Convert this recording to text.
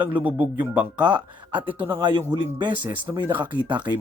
Lumubog yung bangka at ito na nga yung huling beses na may nakakita kay